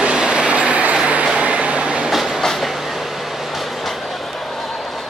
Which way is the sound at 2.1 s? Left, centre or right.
Centre.